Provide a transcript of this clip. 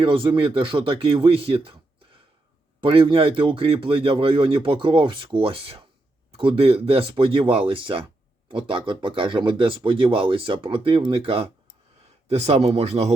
Розумієте, що такий вихід. Порівняйте укріплення в районі Покровську, ось, куди, де сподівалися. Отак от покажемо, де сподівалися противника. Те саме можна.